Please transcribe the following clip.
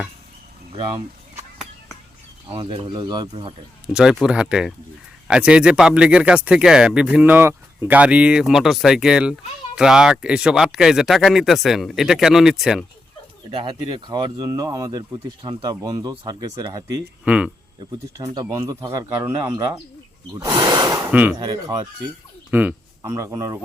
গ্রাম আমাদের হলো জয়পুরহাটে। জয়পুরহাটে। আচ্ছা, এই যে পাবলিকের কাছ থেকে বিভিন্ন গাড়ি, মোটরসাইকেল, ট্রাক এইসব আটকায় যে টাকা নিতেছেন, এটা কেন নিচ্ছেন? এটা হাতিরে খাওয়ার জন্য। আমাদের প্রতিষ্ঠানটা বন্ধ, সার্কাসের হাতি। এই প্রতিষ্ঠানটা বন্ধ থাকার কারণে আমরা ঘুরছি, হারে খাওয়াচ্ছি। আমরা কোনো রকম।